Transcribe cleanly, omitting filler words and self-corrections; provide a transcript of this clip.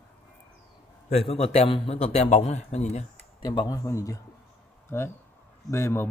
Đây vẫn còn tem bóng này, các nhìn nhá, tem bóng này, các nhìn chưa? Đấy, BMB.